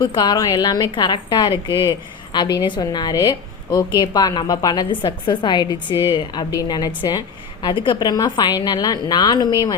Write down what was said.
காரம் எல்லாமே கரெக்டாக இருக்குது அப்படின்னு சொன்னார். ஓகேப்பா, நம்ம பண்ணது சக்ஸஸ் ஆகிடுச்சு அப்படின்னு நினச்சேன். அதுக்கப்புறமா ஃபைனலாக நானுமே.